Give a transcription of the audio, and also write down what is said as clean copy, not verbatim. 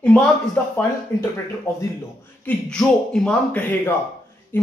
Imam is the final interpreter of the law, कि जो इमाम कहेगा।